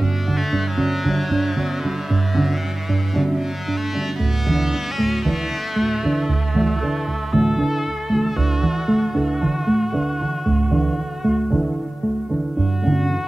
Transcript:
(no speech)